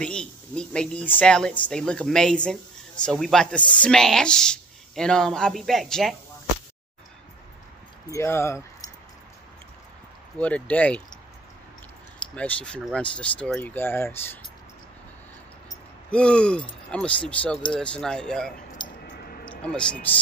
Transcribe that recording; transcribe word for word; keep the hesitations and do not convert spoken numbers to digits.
To eat. Neek make these salads. They look amazing. So we about to smash. And um, I'll be back, Jack. Yeah. What a day. I'm actually finna run to the store, you guys. Ooh, I'm gonna sleep so good tonight, y'all. I'm gonna sleep.